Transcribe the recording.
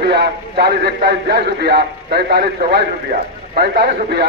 रुपया, 40 41 42 रुपया, 43 44 रुपया, 45 रुपया।